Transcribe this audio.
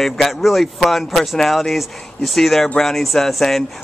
They've got really fun personalities. You see there Brownie's saying,